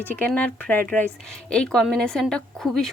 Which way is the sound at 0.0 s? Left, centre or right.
Left.